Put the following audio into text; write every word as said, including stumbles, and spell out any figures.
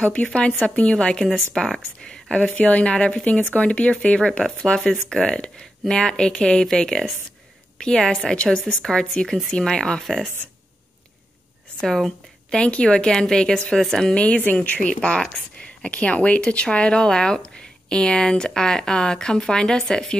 Hope you find something you like in this box. I have a feeling not everything is going to be your favorite, but fluff is good. Matt, aka Vegas. P S. I chose this card so you can see my office. So thank you again, Vegas, for this amazing treat box. I can't wait to try it all out. And uh, uh, come find us at